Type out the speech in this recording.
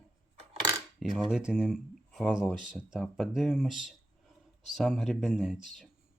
І голити ним волосся. Так, подивимось сам грібенець.